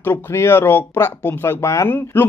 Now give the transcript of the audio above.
គ្រប់គ្នារកប្រាក់ពុំសូវបាន។ លំ